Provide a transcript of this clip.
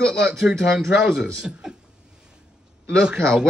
Got like two-tone trousers. Look how